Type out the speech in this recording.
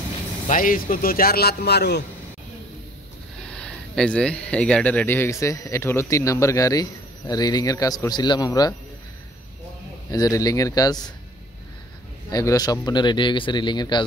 भाई इसको दो चार लात मारो। এই যে এই গাড়িটা রেডি হয়ে গেছে। এটা হলো 3 নম্বর গাড়ি। রিলিংয়ের কাজ করছিলাম আমরা। এই যে রিলিংয়ের কাজ, এগুলো সম্পূর্ণ রেডি হয়ে গেছে রিলিংয়ের কাজ।